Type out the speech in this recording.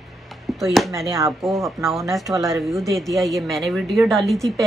तो ये मैंने आपको अपना ऑनेस्ट वाला रिव्यू दे दिया। ये मैंने वीडियो डाली थी।